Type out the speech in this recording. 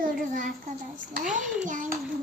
Arkadaşlar. Yani.